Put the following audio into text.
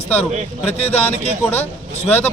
ప్రతిదానికి కూడా శ్వేత.